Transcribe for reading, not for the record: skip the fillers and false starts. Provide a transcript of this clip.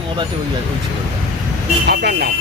মদ আছে ওই ছেলেটা। আপনার নাম?